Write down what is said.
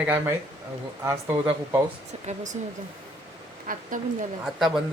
काय माहीत, आज तर होता खूप पाऊस. सकाळपासून होता, आत्ता पण झाला. आता बंद.